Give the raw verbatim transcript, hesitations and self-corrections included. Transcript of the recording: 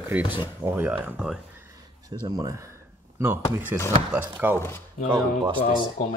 Creepsin ohjaajan toi. Se semmonen, no miksi se sanottaisi, kauhu, No kauhupastis.